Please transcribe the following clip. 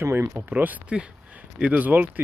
Ćemo im oprostiti i dozvoliti.